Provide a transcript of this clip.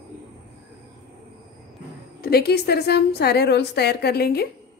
तो देखिए इस तरह से हम सारे रोल्स तैयार कर लेंगे।